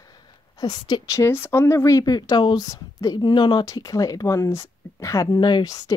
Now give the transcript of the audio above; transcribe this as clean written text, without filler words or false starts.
Her stitches on the Reboot dolls, the non-articulated ones had no